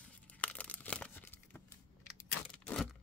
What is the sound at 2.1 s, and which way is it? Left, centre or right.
Crack, centre.